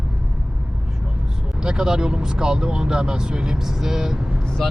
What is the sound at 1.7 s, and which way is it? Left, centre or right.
Speech, centre.